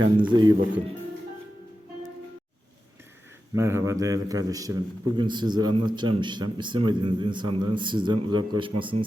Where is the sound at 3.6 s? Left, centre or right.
Centre.